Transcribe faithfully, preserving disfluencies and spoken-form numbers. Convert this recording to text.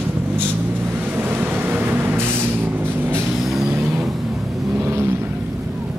(no speech)